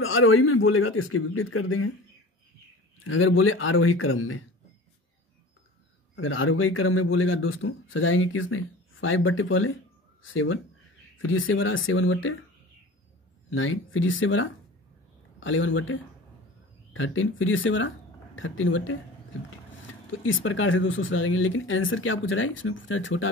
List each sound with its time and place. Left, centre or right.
0.0 s speech: left
3.0 s speech: left
6.1 s speech: left
13.5 s speech: left
20.2 s speech: left